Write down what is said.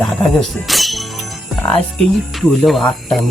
ঢাকা গেছে। আজকে একটু হইলেও হাতটা আমি।